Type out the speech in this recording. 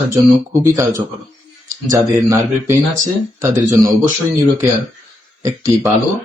জন্য খুবই কার্যকর। যাদের নার্ভের পেইন আছে তাদের জন্য অবশ্যই নিউরোকেয়ার একটি ভালো।